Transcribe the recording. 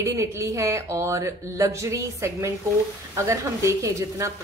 in Italy है और luxury segment को अगर हम देखें जितना